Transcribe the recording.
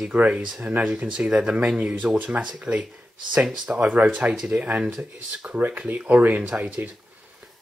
Degrees, and as you can see there, the menus automatically sense that I've rotated it and it's correctly orientated.